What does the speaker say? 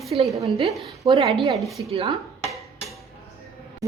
மிக்சியில் இதை வந்து ஒரு அடி அடிச்சுக்கலாம்.